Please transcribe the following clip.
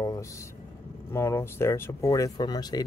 All those models that are supported for Mercedes.